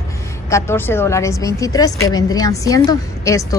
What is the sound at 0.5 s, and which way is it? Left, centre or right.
A woman's voice, centre.